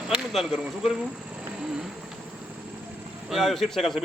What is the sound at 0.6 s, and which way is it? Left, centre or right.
Speech, centre.